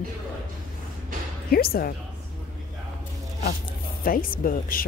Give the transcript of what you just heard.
Here's a Facebook shirt.